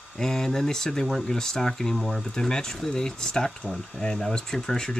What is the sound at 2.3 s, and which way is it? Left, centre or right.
Speech, centre.